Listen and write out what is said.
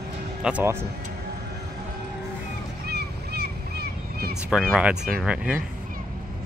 That's awesome. And Spring Ride sitting right here.